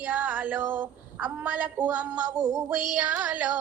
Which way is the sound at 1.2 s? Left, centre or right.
Centre.